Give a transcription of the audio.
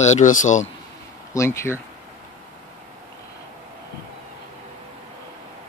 Address I'll link here.